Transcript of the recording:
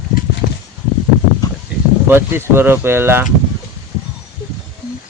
25 વર્ષ પહેલાં.